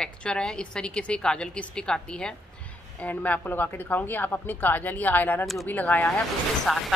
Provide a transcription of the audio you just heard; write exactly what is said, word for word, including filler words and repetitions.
Texture है। इस तरीके से काजल की स्टिक आती है एंड मैं आपको लगा के दिखाऊंगी। आप अपनी काजल या आईलाइनर जो भी लगाया है उसके साथ।